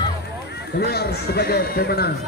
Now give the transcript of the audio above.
Keluar sebagai pemenang.